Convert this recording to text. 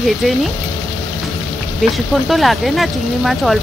ভেজে নিই। বেশিক্ষণ তো লাগে না, চিংড়ি মাছ অল্প।